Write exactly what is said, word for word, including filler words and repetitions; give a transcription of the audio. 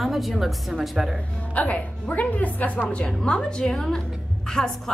Mama June looks so much better. Okay, we're gonna discuss Mama June. Mama June has class.